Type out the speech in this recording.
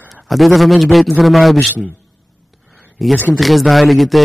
אז דאס דארף א מענטש בעטן פונעם אייבערשטן. און יעצט קומט דאך יעצט די הייליגע טעג.